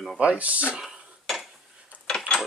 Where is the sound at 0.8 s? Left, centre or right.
Centre.